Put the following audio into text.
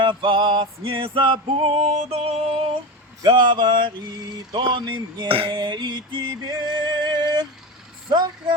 Вас не забуду, говорит он и мне, и тебе. Завтра.